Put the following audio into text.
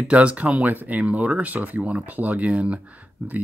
It does come with a motor, so if you want to plug in the